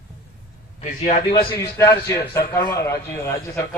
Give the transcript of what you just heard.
કે જે આદિવાસી વિસ્તાર છે, સરકારમાં રાજ્ય સરકાર.